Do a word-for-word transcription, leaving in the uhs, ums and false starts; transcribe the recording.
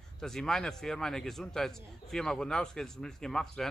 Dass in meiner Firma, eine Gesundheitsfirma, wo Nahrungsmittel gemacht werden,